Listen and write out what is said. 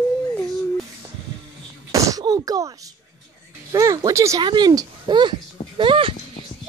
Oh gosh. What just happened?